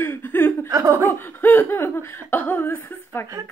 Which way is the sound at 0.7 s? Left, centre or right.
Right.